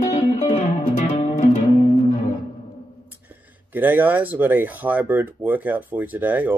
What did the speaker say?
G'day guys, I've got a hybrid workout for you today, or